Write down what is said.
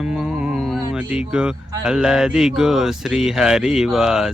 అదిగో అల్లదిగో శ్రీహరివాసము.